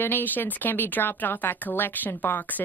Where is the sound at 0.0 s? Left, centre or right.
Left.